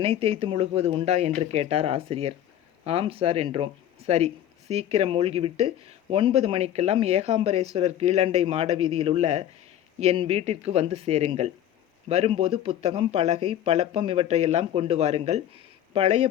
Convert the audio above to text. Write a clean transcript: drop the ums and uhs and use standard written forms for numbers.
எண்ணெய் தேய்த்து முழுகுவது உண்டா என்று கேட்டார் ஆசிரியர். ஆம் சார் என்றோம். சரி, சீக்கிரம் மூழ்கிவிட்டு 9 மணிக்கெல்லாம் ஏகாம்பரேஸ்வரர் கீழண்டை மாட வீதியில் உள்ள என் வீட்டிற்கு வந்து சேருங்கள். வரும்போது புத்தகம், பலகை, பலப்பம் இவற்றையெல்லாம் கொண்டு வாருங்கள். பழைய